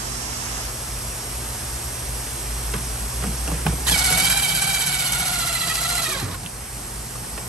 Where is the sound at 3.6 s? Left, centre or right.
Centre.